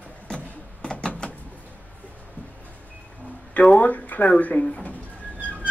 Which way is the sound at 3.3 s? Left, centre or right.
Left.